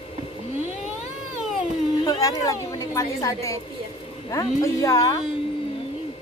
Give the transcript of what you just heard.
Eri lagi menikmati sate. Hah? Oh iya.